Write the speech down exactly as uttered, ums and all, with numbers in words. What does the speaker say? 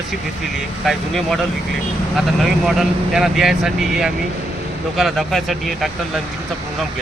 घेतलेली आहे, काही जुने मॉडेल विकले. आता नवीन मॉडेल त्यांना द्यायसाठी हे आम्ही लोकांना दाखवायसाठी हे ट्रॅक्टर लॉन्चिंगचा प्रोग्राम केला.